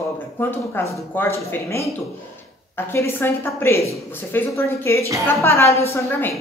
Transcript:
Cobra, quanto no caso do corte, do ferimento, aquele sangue está preso. Você fez o torniquete para parar ali o sangramento.